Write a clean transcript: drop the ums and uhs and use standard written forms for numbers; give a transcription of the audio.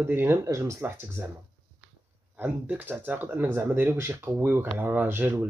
دايرينها من أجل مصلحتك زعما. عندك تعتقد انك زعما دايرين باش يقويوك على الراجل.